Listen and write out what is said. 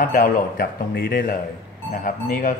ดาวน์โหลดจากตรงนี้ได้เลยนะครับ นี่ก็